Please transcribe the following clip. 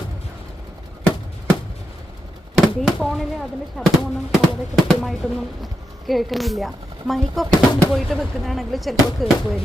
എന്റെ ഈ ഫോണിൽ അതിന്റെ ശബ്ദമൊന്നും വളരെ കൃത്യമായിട്ടൊന്നും കേൾക്കുന്നില്ല. മൈക്കൊക്കെ കൊണ്ടുപോയിട്ട് വെക്കുന്നതാണെങ്കിൽ ചിലപ്പോൾ കേൾക്കുമായിരിക്കും.